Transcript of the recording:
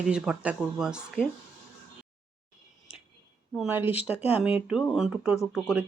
ইলিশ ভর্তা করব আজকে। নোনা ইলিশটাকে আমি একটু টুকরো টুকরো করে।